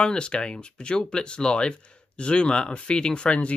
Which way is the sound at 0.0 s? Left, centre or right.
Left.